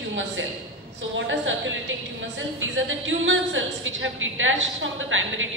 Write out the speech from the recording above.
Tumor cell. So what are circulating tumor cells? These are the tumor cells which have detached from the primary